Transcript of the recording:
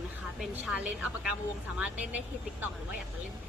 นะคะ เป็น challenge เอาปากกามาวงสามารถเต้นได้ที่ TikTok หรือว่าอยากจะเล่น